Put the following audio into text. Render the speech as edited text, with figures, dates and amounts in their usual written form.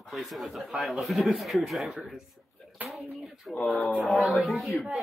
Place it with a pile of new screwdrivers. Yeah, you need a toolbox. Oh, I think you.